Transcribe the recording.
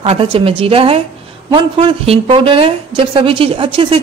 आधा चम्मच जीरा है, 1/4 हींग पाउडर है। जब सभी चीज अच्छे से